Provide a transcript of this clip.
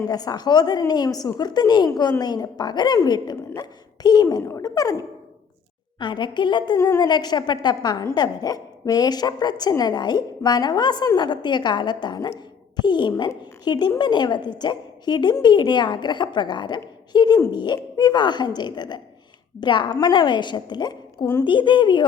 എന്റെ സഹോദരനെയും സുഹൃത്തിനെയും കൊന്നതിന് പകരം വീട്ടുമെന്ന് ഭീമനോട് പറഞ്ഞു. അരക്കില്ലത്തിൽ നിന്ന് രക്ഷപ്പെട്ട പാണ്ഡവര് വേഷപ്രച്ഛന്നരായി വനവാസം നടത്തിയ കാലത്താണ് ഭീമൻ ഹിഡിംബനെ വധിച്ച് ഹിഡിംബിയുടെ ആഗ്രഹപ്രകാരം ഹിഡിംബിയെ വിവാഹം ചെയ്തത്. ബ്രാഹ്മണ വേഷത്തിൽ കുന്തിദേവിയോട്.